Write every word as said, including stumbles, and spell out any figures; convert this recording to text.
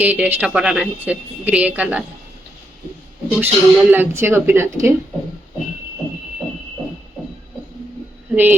এই ড্রেসটা পরানো হয়েছে, গ্রে কালার, খুব সুন্দর লাগছে গোপীনাথকে। মানে।